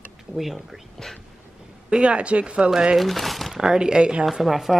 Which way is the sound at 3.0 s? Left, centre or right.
Centre.